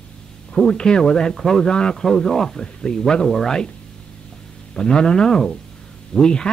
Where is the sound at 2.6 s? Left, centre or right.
Left.